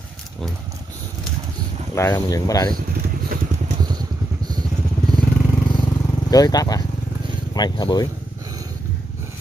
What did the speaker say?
Ừ. Đây mình nhận bắt đây đi. Chơi tắp à. Mày hả bưởi.